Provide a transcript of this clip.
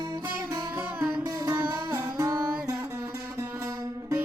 Cihanı dağlar aman aman.